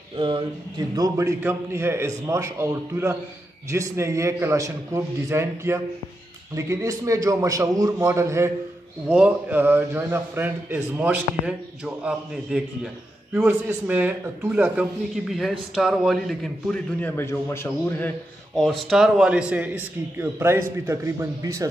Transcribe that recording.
की दो बड़ी कंपनी है, इज़माश और तुला, जिसने ये कलाशनकोव डिज़ाइन किया। लेकिन इसमें जो मशहूर मॉडल है वो जो है ना फ्रेंड इज़माश की है, जो आपने देख लिया। व्यूअर्स, इसमें तुला कंपनी की भी है स्टार वाली, लेकिन पूरी दुनिया में जो मशहूर है, और स्टार वाले से इसकी प्राइस भी तकरीबन 20।